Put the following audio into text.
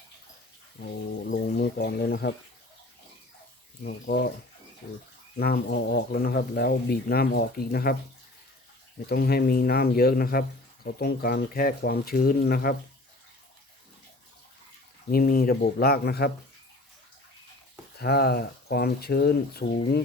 เอาลงมือก่อนเลยนะครับ แล้วก็ น้ำเอาออกแล้วนะครับ แล้วบีบน้ำออกอีกนะครับ ไม่ต้องให้มีน้ำเยอะนะครับ เขาต้องการแค่ความชื้นนะครับ นี่มีระบบรากนะครับ ถ้าความชื้นสูง